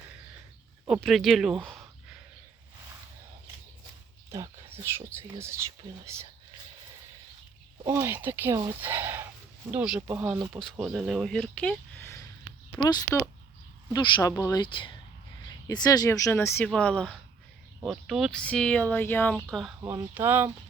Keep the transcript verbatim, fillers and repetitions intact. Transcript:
Определю. Так, за що це я зачепилася? Ой, таке от. Дуже погано посходили огірки. Просто душа болить. І це ж я вже насівала. Отут сіяла ямка, вон там.